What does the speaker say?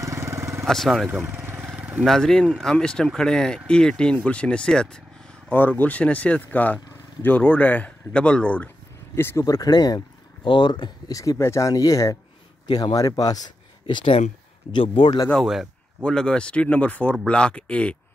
अस्सलाम वालेकुम नाज़रीन, हम इस टाइम खड़े हैं E18 गुलशन सेहत, और गुलशन सेहत का जो रोड है डबल रोड, इसके ऊपर खड़े हैं। और इसकी पहचान ये है कि हमारे पास इस टाइम जो बोर्ड लगा हुआ है वो लगा हुआ है street number 4 block A।